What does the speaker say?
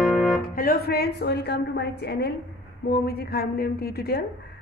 Hello friends, welcome to my channel Mou Music Harmonium Tutorial.